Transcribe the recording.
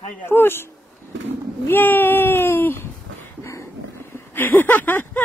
Push. Yay!